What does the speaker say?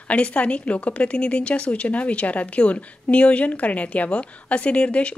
आणि स्थानिक लोकप्रतिनिधींच्या सूचना विचारात घेऊन नियोजन करण्यात यावं, असे निर्देश.